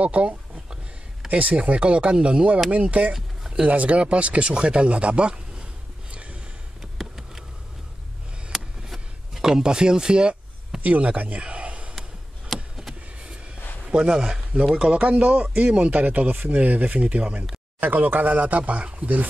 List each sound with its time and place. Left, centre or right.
0.0 s speech: right
6.8 s a sound: centre
8.5 s vehicle: centre
9.4 s speech: centre
10.8 s speech: right
11.9 s chop: centre
12.7 s a sound: centre
13.8 s speech: centre
14.9 s speech: right
17.7 s speech: right